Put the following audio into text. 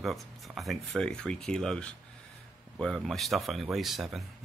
I've got, I think, 33 kilos, where my stuff only weighs 7.